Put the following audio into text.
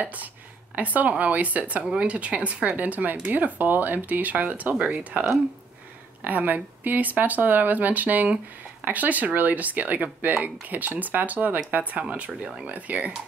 I still don't want to waste it, so I'm going to transfer it into my beautiful empty Charlotte Tilbury tub. I have my beauty spatula that I was mentioning. I actually should really just get like a big kitchen spatula. Like that's how much we're dealing with here.